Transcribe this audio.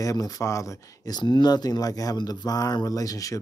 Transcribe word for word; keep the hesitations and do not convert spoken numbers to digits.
Heavenly Father. It's nothing like having a divine relationship.